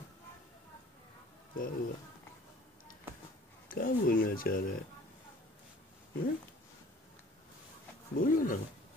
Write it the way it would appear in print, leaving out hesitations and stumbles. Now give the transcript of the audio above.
क्या हुआ? क्या बोलना चाह रहा है? बोलो ना।